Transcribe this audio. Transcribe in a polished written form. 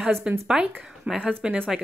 Husband's bike. My husband is like